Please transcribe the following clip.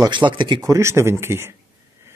Шлак такий коричневенький.